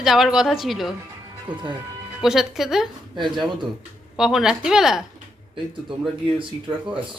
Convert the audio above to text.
যাওয়ার কথা ছিল। কোথায়? প্রসাদ খেতে। হ্যাঁ, যাবো তো। কখন? রাত্রিবেলা? এই তো, তোমরা গিয়ে সিট রাখো, আসছি।